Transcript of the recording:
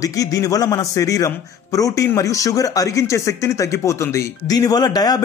దీనివల్ల మన శరీరం ప్రోటీన్ మరియు షుగర్ అరిగించే శక్తిని తగ్గిపోతుంది. దీనివల్ల